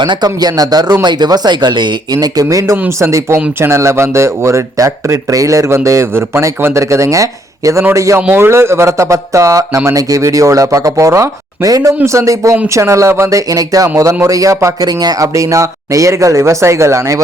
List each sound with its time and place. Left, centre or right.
0.1 s speech: right
2.2 s speech: right